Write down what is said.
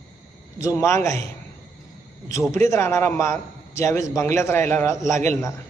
जो मांग आहे, झोपडीत राहणारा मांग ज्यावेळेस बंगल्यात राहायला लागेल ना.